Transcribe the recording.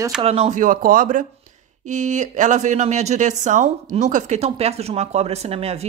Que ela não viu a cobra e ela veio na minha direção. Nunca fiquei tão perto de uma cobra assim na minha vida.